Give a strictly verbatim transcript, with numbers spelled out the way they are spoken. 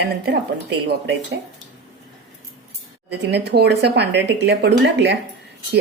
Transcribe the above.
त्यानंतर आपण तेल वापरायचंय. पद्धतीने थोडंसं पांढऱ्या टिकल्या पडू लागल्या की.